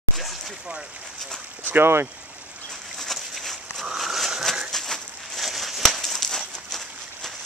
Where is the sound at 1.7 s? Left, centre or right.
Right.